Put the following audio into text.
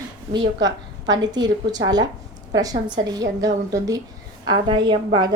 మీ యొక్క పనితీరుకు చాలా ప్రశంసనీయంగా ఉంటుంది. ఆదాయం బాగా.